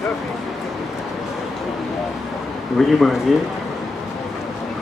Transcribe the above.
Внимание!